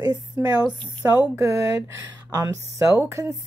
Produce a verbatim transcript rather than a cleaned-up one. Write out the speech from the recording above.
It smells so good. I'm so consistent.